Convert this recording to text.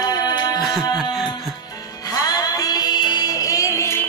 Hati ini.